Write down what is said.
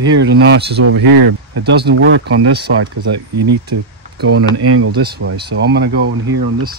Here, the notch is over here. It doesn't work on this side because you need to go on an angle this way. So I'm gonna go in here on this